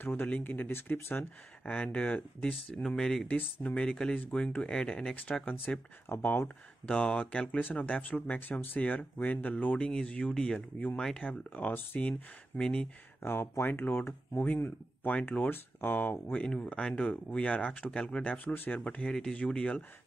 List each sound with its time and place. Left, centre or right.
0.0 s speech: left; by 3.3 s centre
3.3 s speech: centre
6.0 s speech: left
12.1 s speech: centre
13.2 s speech: left; by 19.8 s centre